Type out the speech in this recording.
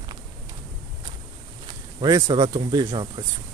Oui, ça va tomber, j'ai l'impression.